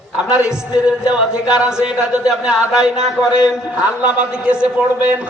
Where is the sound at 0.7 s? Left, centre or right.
Centre.